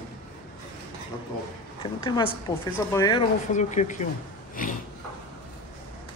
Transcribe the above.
Tá top. Porque não tem mais, pô, fez a banheira, eu vou fazer o que aqui, ó?